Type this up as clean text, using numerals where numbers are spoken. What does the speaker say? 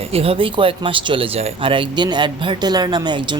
এভাবেই কয়েক মাস চলে যায়। আর একদিন অ্যাডভার্টেলার নামে একজন